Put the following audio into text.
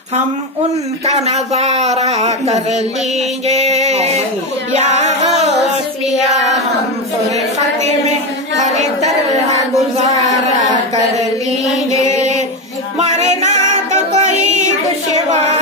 हम उनका नजारा कर लेंगे। या गौस पिया हम फुर्कत में हर तरह गुजारा कर लेंगे। मरना तो कोई दुश्वार।